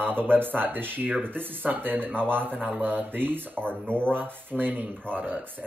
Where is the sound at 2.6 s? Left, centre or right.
Right.